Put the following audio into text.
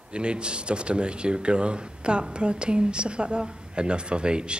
You need stuff to make you grow. Fat, protein, stuff like that. Enough of each.